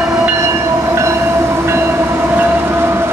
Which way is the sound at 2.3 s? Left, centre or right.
Right.